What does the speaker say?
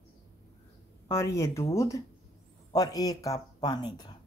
और ये दूध और 1 कप पानी का।